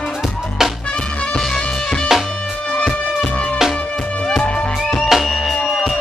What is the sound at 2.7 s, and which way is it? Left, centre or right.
Music, left.